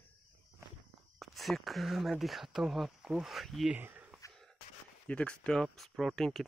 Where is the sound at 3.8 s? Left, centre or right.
Right.